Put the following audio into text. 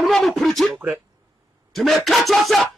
Na ɔmo pirikyi. Nti meka kyerɛ sɛ.